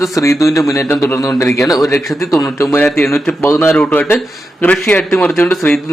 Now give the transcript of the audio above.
ശ്രീതുവിന്റെ മുന്നേറ്റം തുടർന്നുകൊണ്ടിരിക്കുകയാണ്. 1,99,814 വോട്ടുമായിട്ട് ഋഷി അട്ടിമറിച്ചുകൊണ്ട് ശ്രീതു.